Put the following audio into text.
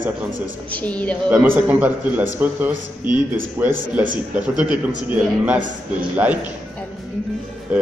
Francesa. Chido. Vamos a compartir las fotos y después la foto que consigue el más de like.